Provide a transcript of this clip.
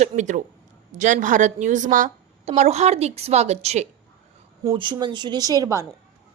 મિત્રો, જન ભારત ન્યૂઝમાં તમારું હાર્દિક સ્વાગત છે. હું છું મંસૂરી શેરબાનુ.